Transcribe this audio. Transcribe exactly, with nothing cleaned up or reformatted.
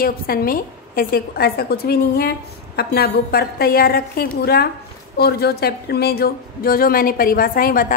Option में ऐसे ऐसा कुछ भी नहीं है। अपना बुक वर्क तैयार रखें पूरा, और जो चैप्टर में जो जो जो मैंने परिभाषाएं बता।